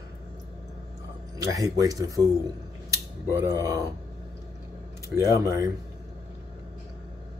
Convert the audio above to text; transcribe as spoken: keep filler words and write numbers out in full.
I hate wasting food. But, uh, yeah, man.